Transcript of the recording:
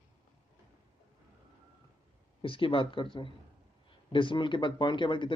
इसकी बात करते हैं। डेसिमल के बाद पॉइंट के बाद कितने?